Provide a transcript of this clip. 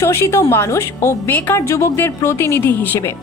শোষিত মানুষ ও বেকার যুবকদের প্রতিনিধি হিসেবে।